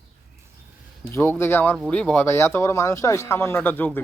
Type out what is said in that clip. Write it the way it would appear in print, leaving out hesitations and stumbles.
জোঁক দেখে আমার বুড়ি ভয় পায়, এত বড় মানুষটা ওই সামান্য একটা জোঁক দেখে।